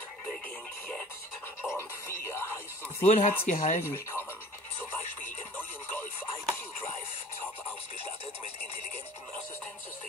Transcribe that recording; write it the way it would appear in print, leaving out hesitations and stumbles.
Beginnt jetzt. Und wir heißen Vorhin hat's gehalten. Willkommen. Zum Beispiel im neuen Golf IQ Drive. Top ausgestattet mit intelligenten Assistenzsystemen.